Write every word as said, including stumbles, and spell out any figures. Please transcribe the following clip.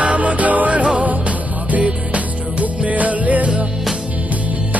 I'm going home. My baby just wrote me a letter.